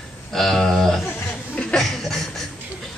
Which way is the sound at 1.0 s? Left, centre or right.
Centre.